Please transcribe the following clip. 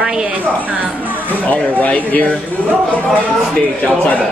Riot. All their riot gear staged outside the